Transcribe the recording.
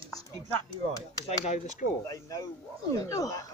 Exactly right, because they know the score. They know what.